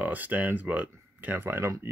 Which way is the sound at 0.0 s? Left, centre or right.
Right.